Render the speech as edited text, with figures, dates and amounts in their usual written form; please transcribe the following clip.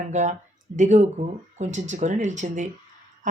దిగువకు కుంచించుకొని నిలిచింది.